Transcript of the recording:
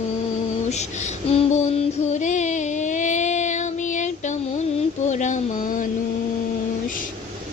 বন্ধুরে, আমি একটা মন পোড়া মানুষ।